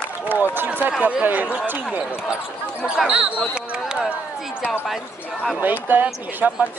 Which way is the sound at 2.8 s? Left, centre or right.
Centre.